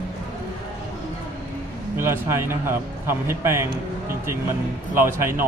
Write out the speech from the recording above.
เวลาใช้นะครับทำให้แปรงจริงๆมันเราใช้น้